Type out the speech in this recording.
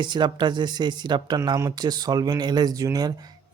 সিরাপটা আছে সেই সিরাপটার নাম হচ্ছে সলভিন LS junior.